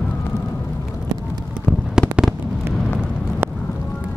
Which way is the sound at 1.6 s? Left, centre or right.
Centre.